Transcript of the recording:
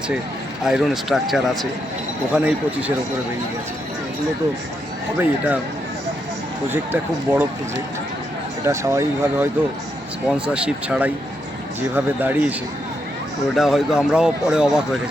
আছে, iron structure আছে, ওখানেই 25-এর ওপরে বেরিয়ে গেছে। এগুলো তো হবেই। এটা প্রজেক্টটা খুব বড় প্রজেক্ট, এটা স্বাভাবিকভাবে হয়তো স্পন্সরশিপ ছাড়াই যেভাবে দাঁড়িয়েছে, তো এটা হয়তো আমরাও পরে অবাক হয়ে গেছি।